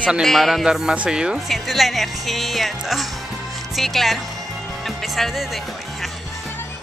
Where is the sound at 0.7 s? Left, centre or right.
Centre.